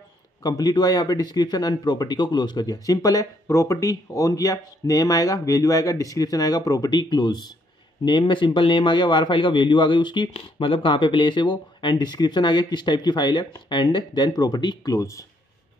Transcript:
Complete हुआ यहाँ पे description and property को क्लोज कर दिया। सिंपल है, प्रॉपर्टी ऑन किया, नेम आएगा, वैल्यू आएगा, डिस्क्रिप्शन आएगा, property close. Name में सिंपल नेम आ गया, वार फाइल का वैल्यू आ गई उसकी, मतलब कहाँ पे प्लेस है वो, एंड डिस्क्रिप्शन आ गया किस टाइप की फाइल है, and then property close.